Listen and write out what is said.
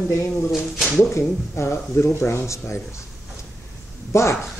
Mundane little looking little brown spiders. But